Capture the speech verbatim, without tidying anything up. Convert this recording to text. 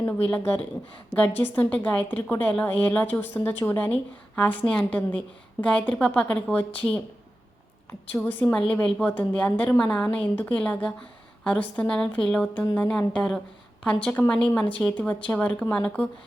నువ్వు ఇలా గర్ గర్జిస్తుంటే గాయత్రి కూడా ఎలా ఎలా చూస్తుందో చూడని హాసిని అంటుంది. గాయత్రి పాప అక్కడికి వచ్చి చూసి మళ్ళీ వెళ్ళిపోతుంది. అందరూ మా నాన్న ఎందుకు ఇలాగా అరుస్తున్నారని ఫీల్ అవుతుందని అంటారు. పంచకమణి మన చేతి వచ్చే వరకు మనకు.